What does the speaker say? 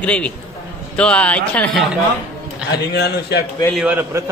Gravy તો આ આ રીંગણાનું શાક પહેલી વાર પ્રથમ.